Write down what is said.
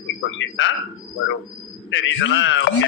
Question தான் வரும். சரி, இதெல்லாம் ஓகே.